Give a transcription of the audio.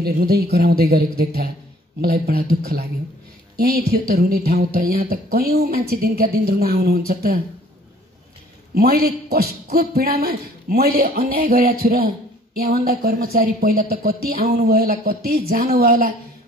रुँदै कराउँदै गरेको देख्दा मलाई बडा दुःख लाग्यो। यहीँ थियो त रुने ठाउँ त, यहाँ त कैयौँ मान्छे दिनका दिन रुन आउनुहुन्छ त। मैले कसको पीडामा मैले अन्याय गरेको छु र? यहाँभन्दा कर्मचारी पहिला त कति आउनुभयो होला, कति जानुभयो होला।